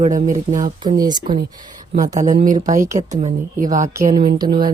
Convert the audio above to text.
కూడా మీరు జ్ఞాపకం చేసుకుని మా తలను మీరు పైకెత్తమని, ఈ వాక్యాన్ని వింటున్న వారిని.